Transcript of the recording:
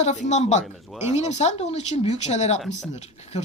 Tarafından bak. Eminim sen de onun için büyük şeyler yapmışsındır.